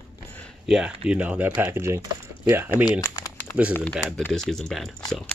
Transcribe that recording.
Yeah, you know, that packaging. Yeah, I mean, this isn't bad. The disc isn't bad, so.